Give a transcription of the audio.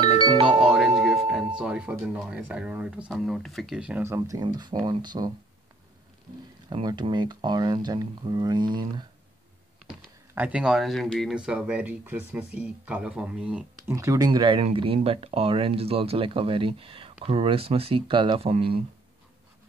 I'm making an orange gift, and sorry for the noise. I don't know, it was some notification or something in the phone. So I'm going to make orange and green. I think orange and green is a very Christmassy color for me, including red and green, but orange is also like a very Christmassy color for me.